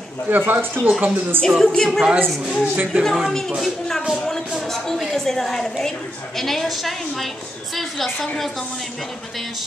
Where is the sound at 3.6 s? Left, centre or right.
Centre.